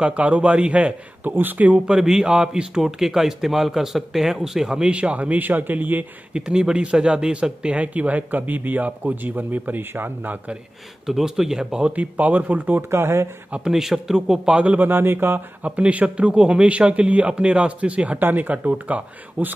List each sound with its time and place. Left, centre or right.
0.0 s a man's voice: right
1.2 s speech: right
1.9 s a man's voice: centre
4.9 s speech: right
6.3 s speech: centre; by 10.4 s right
11.1 s a man's voice: centre
11.9 s speech: right
12.9 s speech: right
13.7 s a man's voice: centre; by 14.8 s right
14.8 s speech: right
15.6 s a man's voice: right